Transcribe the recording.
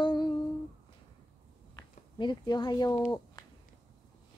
ミルクティーおはよう。